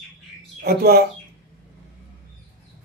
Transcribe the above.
ಅಥವಾ.